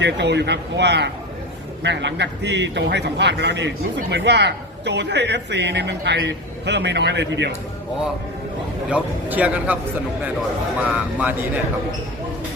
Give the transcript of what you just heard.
ยร์โจอยู่ครับ เพราะว่า แม่หลังจากที่โจให้สัมภาษณ์ไปแล้วนี่ รู้สึกเหมือนว่าโจใช่ FC ในเมืองไทยเพิ่มไม่น้อยเลยทีเดียว อ๋อ เดี๋ยวเชียร์กันครับสนุกแน่นอนมาดีแน่ครับผม